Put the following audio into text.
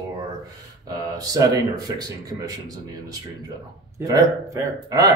For setting or fixing commissions in the industry in general. Yep. Fair? Fair. All right.